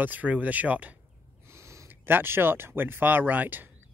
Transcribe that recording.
Through with a shot. That shot went far right.